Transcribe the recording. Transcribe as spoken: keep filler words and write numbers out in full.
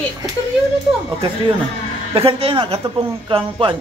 Katriyo na to. O Catriona. Daghan kayo na katupong kang kuan.